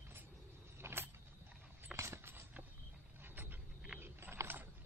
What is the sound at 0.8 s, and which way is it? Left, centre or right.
Vehicle, right.